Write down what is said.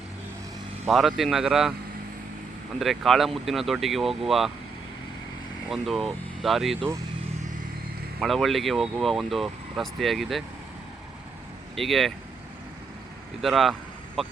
ಭಾರತಿ ನಗರ ಅಂದರೆ ಕಾಳಮುದ್ದಿನ ದೊಡ್ಡಿಗೆ ಹೋಗುವ ಒಂದು ದಾರಿ ಇದು. ಮಳವಳ್ಳಿಗೆ ಹೋಗುವ ಒಂದು ರಸ್ತೆಯಾಗಿದೆ. ಹೀಗೆ ಇದರ ಪಕ್ಕ.